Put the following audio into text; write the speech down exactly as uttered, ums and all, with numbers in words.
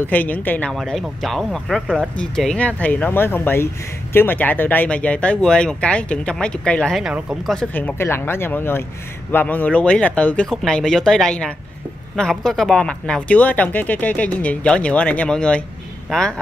Khi những cây nào mà để một chỗ hoặc rất là ít di chuyển á, thì nó mới không bị. Chứ mà chạy từ đây mà về tới quê một cái chừng trăm mấy chục cây là thế nào nó cũng có xuất hiện một cái lằn đó nha mọi người. Và mọi người lưu ý là từ cái khúc này mà vô tới đây nè, nó không có cái bo mạch nào chứa trong cái cái cái cái vỏ nhựa này nha mọi người. Đó.